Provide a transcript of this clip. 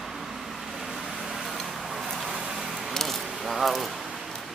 Nah.